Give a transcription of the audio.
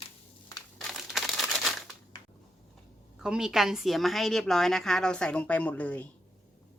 เขามีกันเสียมาให้เรียบร้อยนะคะ เราใส่ลงไปหมดเลย